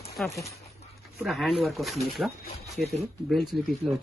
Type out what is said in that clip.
పూరా hand work వస్తుంది ఇట్లా, చేతులు బేల్స్ పీస్లో.